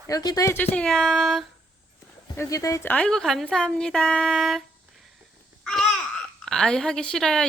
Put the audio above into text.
여기도 해주세요. 여기도 해주. 아이고, 감사합니다. 아이, 하기 싫어요.